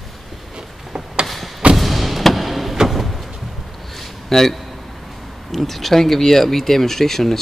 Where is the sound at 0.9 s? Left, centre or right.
Right.